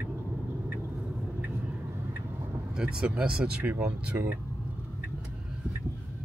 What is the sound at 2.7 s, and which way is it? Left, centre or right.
Speech, centre.